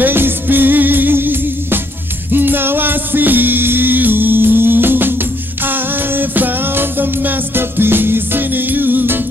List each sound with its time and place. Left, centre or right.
0.0 s music: right